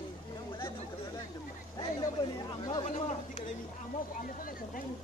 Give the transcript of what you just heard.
Layin damba ne, amma kuma.